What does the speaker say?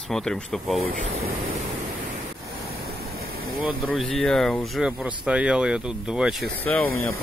Смотрим, что получится. Вот, друзья, уже простоял я тут 2 часа, у меня